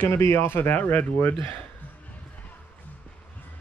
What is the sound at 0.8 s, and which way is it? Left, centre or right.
Speech, left.